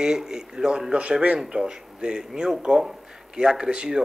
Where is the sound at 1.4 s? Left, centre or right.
Right.